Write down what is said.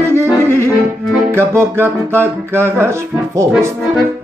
Că bogat dacă aș fi fost.